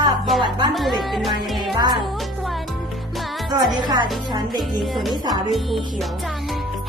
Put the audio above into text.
ประวัติบ้านภูเหล็กเป็นมายังไงบ้าง สวัสดีค่ะ ดิฉันเด็กหญิงสุนิสารีภูเขียว